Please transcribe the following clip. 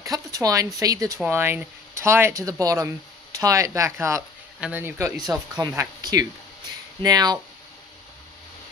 Cut the twine, feed the twine, tie it to the bottom, tie it back up, and then you've got yourself a compact cube. Now,